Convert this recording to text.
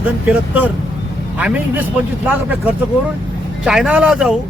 केलं तर आम्ही 20-25 लाख रुपये खर्च करून चायनाला जाऊ.